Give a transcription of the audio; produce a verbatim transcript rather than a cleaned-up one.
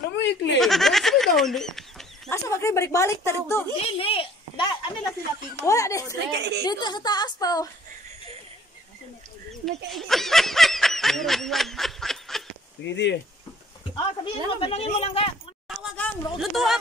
Ano mo i-claim? Asa ba daw? Asa ba kayo balik-balik ta dito? Dili. Da, ano lang sila king. Wala dito. Dito sa taas pa oh. Sige, di. Ah, sabihin mo, tanungin mo lang ga. Tawagang. Luto.